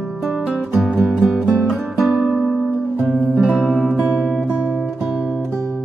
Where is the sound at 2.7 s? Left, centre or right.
Centre.